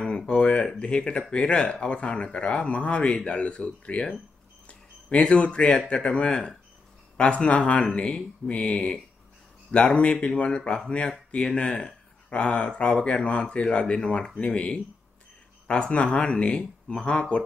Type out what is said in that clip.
පොය දෙකකට පෙර අවසන් කරා මහා වේදල්ල සූත්‍රය. මේ සූත්‍රය ඇත්තටම ප්‍රශ්න අහන්නේ මේ ධර්මයේ පිළිබඳ ප්‍රශ්නයක් තියෙන ශ්‍රාවකයන් වහන්සේලා දෙනවට නෙවෙයි. ප්‍රශ්න අහන්නේ මහා